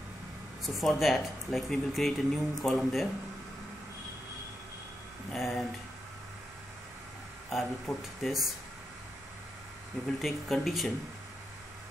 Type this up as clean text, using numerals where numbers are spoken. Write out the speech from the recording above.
So for that, like we will create a new column there, and I will put this, we will take a condition.